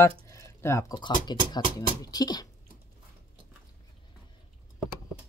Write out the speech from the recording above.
तो मैं आपको खा के दिखाती हूँ अभी, ठीक है।